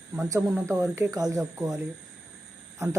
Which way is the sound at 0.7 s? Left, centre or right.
Right.